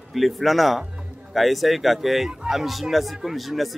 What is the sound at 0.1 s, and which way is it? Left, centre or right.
Speech, centre.